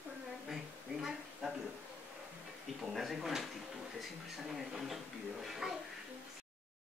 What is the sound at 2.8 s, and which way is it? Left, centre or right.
Speech, centre.